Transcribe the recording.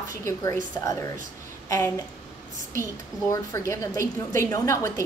To give grace to others and speak, Lord, forgive them. They know not what they